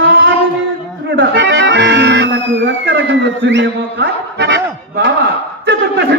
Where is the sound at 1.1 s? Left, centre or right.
Right.